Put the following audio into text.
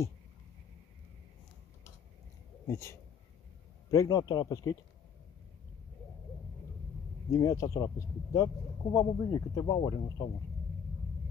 Deci, plec noaptea la pescuit, dimineața tot la pescuit. Dar cumva am obișnuit, câteva ore, nu stau mult.